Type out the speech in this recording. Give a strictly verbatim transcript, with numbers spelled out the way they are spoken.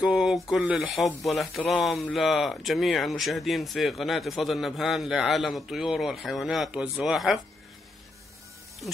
كل الحب والاحترام لجميع المشاهدين في قناة فضل نبهان لعالم الطيور والحيوانات والزواحف.